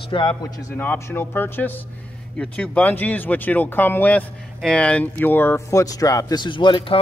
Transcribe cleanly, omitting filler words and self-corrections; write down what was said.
Strap, which is an optional purchase, your two bungees, which it'll come with, and your foot strap. This is what it comes.